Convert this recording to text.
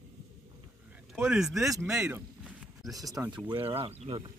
What is this made of? This is starting to wear out, look.